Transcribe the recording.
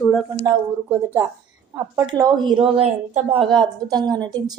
చూడకుండా ఊరుకోదట. అప్పట్లో హీరోగా ఎంత బాగా అద్భుతంగా నటించారు.